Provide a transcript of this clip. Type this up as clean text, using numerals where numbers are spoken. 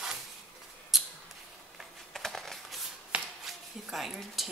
You've got your